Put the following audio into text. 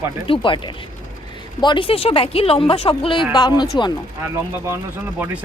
পার্টের। টু পার্টের। Body size সব একই, লম্বা সবগুলোই 52-54। আর লম্বা 52 বডি।